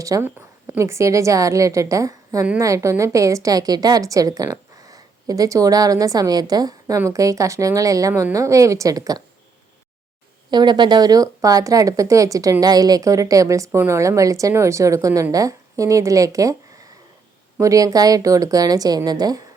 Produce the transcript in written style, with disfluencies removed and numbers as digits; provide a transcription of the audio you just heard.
ശേഷം മിക്സിയുടെ ജാറിലിട്ടിട്ട് നന്നായിട്ടൊന്ന് പേസ്റ്റാക്കിയിട്ട് അരച്ചെടുക്കണം. ഇത് ചൂടാറുന്ന സമയത്ത് നമുക്ക് ഈ കഷ്ണങ്ങളെല്ലാം ഒന്ന് വേവിച്ചെടുക്കാം. ഇവിടെ ഇപ്പോൾ ഇതാ ഒരു പാത്രം അടുപ്പത്ത് വെച്ചിട്ടുണ്ട്. അതിലേക്ക് ഒരു ടേബിൾ സ്പൂണോളം വെളിച്ചെണ്ണ ഒഴിച്ചു കൊടുക്കുന്നുണ്ട്. ഇനി ഇതിലേക്ക് മുരിങ്ങക്കായ ഇട്ട് കൊടുക്കുകയാണ് ചെയ്യുന്നത്.